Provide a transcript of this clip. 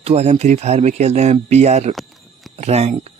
तो आज हम फ्री फायर में खेल रहे हैं BR rank.